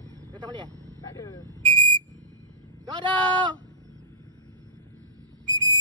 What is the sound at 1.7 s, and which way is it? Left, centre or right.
Whistle, centre.